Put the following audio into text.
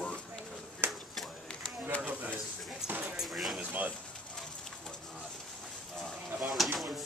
Work because of fear of the plague. You better hope it is. We're in this mud. Whatnot. Now, Bob, are you going?